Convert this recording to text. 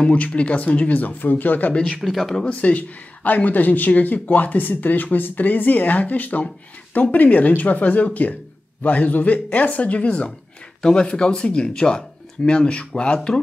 Multiplicação e divisão? Foi o que eu acabei de explicar para vocês. Aí muita gente chega aqui, corta esse 3 com esse 3 e erra a questão. Então, primeiro, a gente vai fazer o quê? Vai resolver essa divisão. Então, vai ficar o seguinte, ó, menos 4.